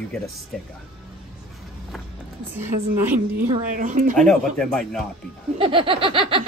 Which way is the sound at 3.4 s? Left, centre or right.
Right.